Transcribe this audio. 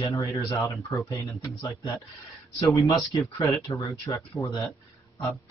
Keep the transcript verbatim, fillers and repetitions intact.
Generators out and propane and things like that. So we must give credit to Roadtrek for that. Uh,